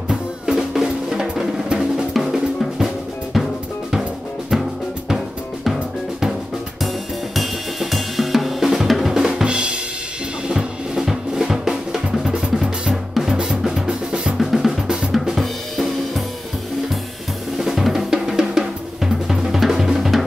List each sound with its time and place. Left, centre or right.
0.5 s music: centre
3.3 s drum: centre
7.3 s drum kit: centre
9.1 s drum kit: centre
10.5 s drum: centre
15.1 s drum kit: centre
17.6 s drum: centre